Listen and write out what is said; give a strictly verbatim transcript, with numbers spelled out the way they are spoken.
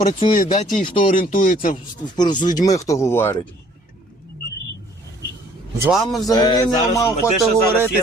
Працює, де ті, хто орієнтується в- в- з людьми, хто говорить. З вами взагалі не Е, зараз- мав охоти говорити. тиша зараз є.